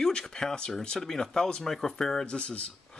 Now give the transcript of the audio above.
Huge capacitor. Instead of being 1,000 microfarads, this is